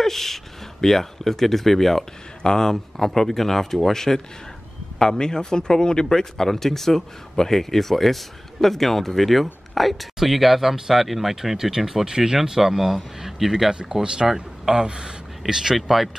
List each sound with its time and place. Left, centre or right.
0.0 s speech: centre
13.7 s speech: centre
15.4 s speech: centre